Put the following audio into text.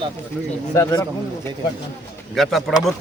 గత ప్రభుత్వం.